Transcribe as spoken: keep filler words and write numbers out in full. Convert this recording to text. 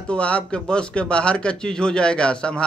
तो आपके बस के बाहर का चीज हो जाएगा। संभाल।